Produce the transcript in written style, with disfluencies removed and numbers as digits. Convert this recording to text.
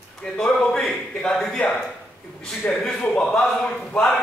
Και το έχω πει και κατ' ιδίαν. Οι συγγενείς μου, ο μπαμπάς μου, οι κουμπάροι.